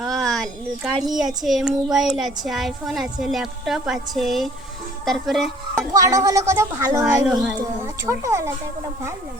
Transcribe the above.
গাড়ি আছে, মোবাইল আছে, আইফোন আছে, ল্যাপটপ আছে, তারপরে বড় হলে কত ভালো হয়। ভালো হয়। ছোটবেলাতে কোনো ভালো।